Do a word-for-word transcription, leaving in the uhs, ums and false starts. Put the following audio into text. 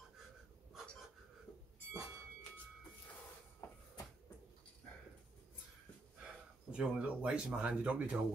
There's only little weights in my hand, you don't need to.